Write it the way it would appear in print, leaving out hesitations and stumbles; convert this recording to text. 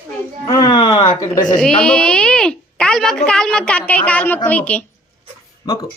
అక్కకి డ్రెస్ వేసి. కాలు మొక్కు, కాలు మొక్కు, అక్కయ్య కాలు మొక్కు వీకి. మొక్కు.